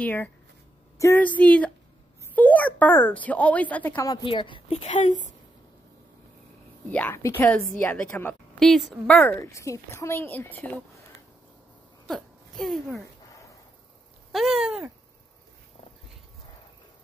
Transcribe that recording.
Here, there's these four birds who always like to come up here because they come up. These birds keep coming into, look, at these birds. Look at that bird.